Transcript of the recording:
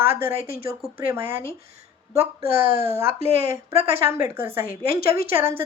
आदर आहे, त्यांच्यावर खूप प्रेम आहे. आणि आपले प्रकाश आंबेडकर साहेब यांच्या विचारांचं.